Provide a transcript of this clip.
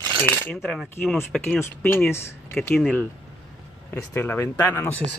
Entran aquí unos pequeños pines que tiene la ventana, no sé.